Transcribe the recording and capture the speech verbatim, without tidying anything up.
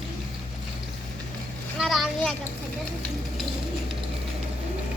আর আমি একা।